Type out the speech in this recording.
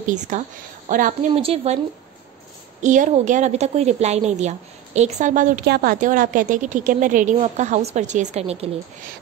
Rupees का, और आपने मुझे 1 ईयर हो गया और अभी तक कोई रिप्लाई नहीं दिया। एक साल बाद उठ के आप आते हो और आप कहते हैं कि ठीक है, मैं रेडी हूँ आपका हाउस परचेज़ करने के लिए।